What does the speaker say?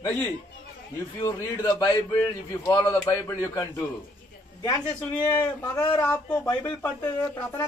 नहीं। If you read the Bible, if you follow the Bible, you can do. ध्यान से सुनिए, अगर आपको बाइबल पढ़ते हुए प्रार्थना।